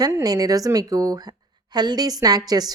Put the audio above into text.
నేను ఈరోజు మీకు హెల్దీ స్నాక్ చేసి